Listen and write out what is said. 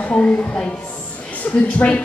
Whole place. The drape.